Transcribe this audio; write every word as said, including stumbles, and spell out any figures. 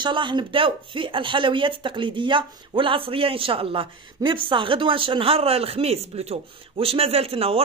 شاء الله نبداو في الحلويات التقليدية والعصريه ان شاء الله. Mais بصح غدوه نهار الخميس plutôt واش مازالتنا.